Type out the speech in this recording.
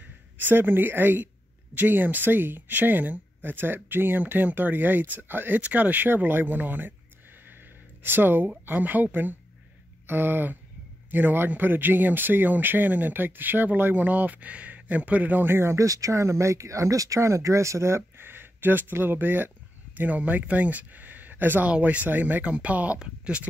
78 GMC Shannon. That's that GM 1038. It's got a Chevrolet one on it. So I'm hoping, you know, I can put a GMC on Shannon and take the Chevrolet one off and put it on here. I'm just trying to dress it up just a little bit, you know, make things, as I always say, make them pop just a